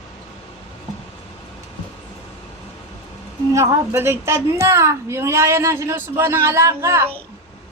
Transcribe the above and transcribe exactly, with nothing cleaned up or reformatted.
Nakabaligtad na. Yung yaya na sinusubuan ng alaga.